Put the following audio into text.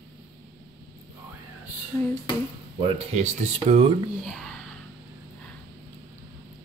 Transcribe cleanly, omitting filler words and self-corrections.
Oh yes. Let me see. Want to taste the spoon? Yeah.